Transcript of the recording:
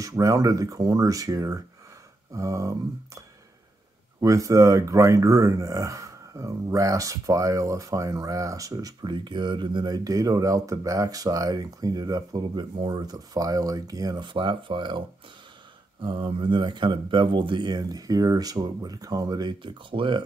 Rounded the corners here with a grinder and a rasp file, a fine rasp. It was pretty good. And then I dadoed out the backside and cleaned it up a little bit more with a file again, a flat file. And then I kind of beveled the end here so it would accommodate the clip.